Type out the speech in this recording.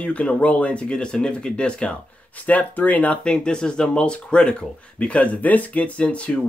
You can enroll in to get a significant discount. Step three, and I think this is the most critical because this gets into